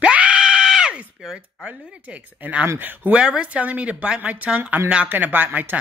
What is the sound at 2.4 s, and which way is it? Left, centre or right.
Speech, right.